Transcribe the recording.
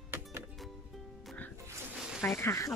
ไปค่ะ